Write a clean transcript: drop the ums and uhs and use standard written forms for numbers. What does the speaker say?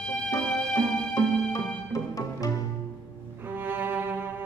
(no speech)